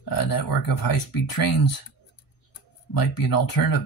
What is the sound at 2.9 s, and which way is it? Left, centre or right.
Speech, left.